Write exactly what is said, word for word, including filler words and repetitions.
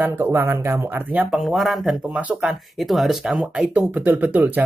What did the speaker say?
Keuangan kamu. Artinya pengeluaran dan pemasukan itu harus kamu hitung betul-betul.